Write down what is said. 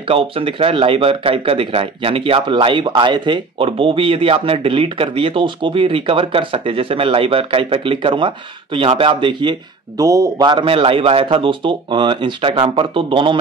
का ऑप्शन दिख रहा है, लाइव आर्काइव का दिख रहा है, यानी कि आप लाइव आए थे और वो भी यदि आपने डिलीट कर दिए तो उसको भी रिकवर कर सकते हैं। जैसे मैं लाइव आर्काइव पर क्लिक करूंगा तो यहाँ पे आप देखिए 2 बार मैं लाइव आया था दोस्तों इंस्टाग्राम पर, तो दोनों।